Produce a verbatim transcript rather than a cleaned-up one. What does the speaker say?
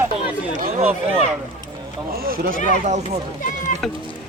Olması gerekiyor değil mi? Hafif var. Şurası biraz daha uzun olsun.